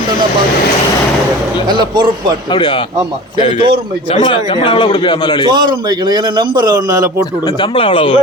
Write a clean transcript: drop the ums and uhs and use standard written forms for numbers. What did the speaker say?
நல்ல பொறுப்பாட்டு. அப்படியா? ஆமா. சரி. சோறும் வைக்கணும். சம்பளம் எவ்வளவு கொடுப்பியா முதலாளி? சோறும் வைக்கணும். ஏன்னா நம்பர் அவனால போட்டு விடுங்க. சம்பளம் எவ்வளவு?